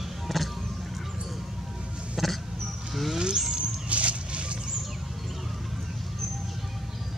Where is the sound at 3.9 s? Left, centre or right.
Right.